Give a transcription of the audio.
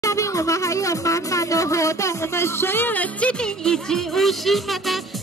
下面我们还有满满的活动，我们所有的精灵以及巫师们呢，